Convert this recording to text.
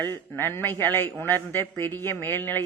நன்மைகளை உணர்ந்த பெரிய மேல்நிலை.